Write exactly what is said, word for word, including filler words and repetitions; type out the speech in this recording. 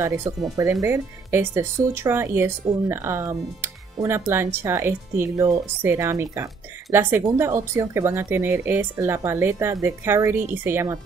Eso, como pueden ver, es de Sutra y es un, um, una plancha estilo cerámica. La segunda opción que van a tener es la paleta de Karity y se llama.